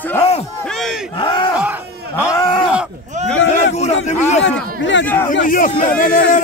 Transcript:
ها ها ها، قول أعطيني إياك، لا لا لا.